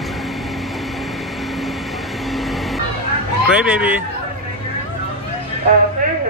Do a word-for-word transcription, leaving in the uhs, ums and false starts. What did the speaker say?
Cry baby.